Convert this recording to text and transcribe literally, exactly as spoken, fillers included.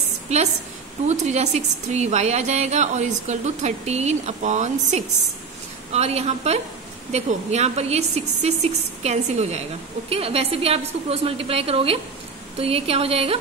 Plus two three जा six, three Y आ जाएगा और is equal to thirteen upon six. और यहाँ पर देखो, यहाँ पर ये सिक्स से सिक्स कैंसिल हो जाएगा। ओके, वैसे भी आप इसको क्रॉस मल्टीप्लाई करोगे तो ये क्या हो जाएगा?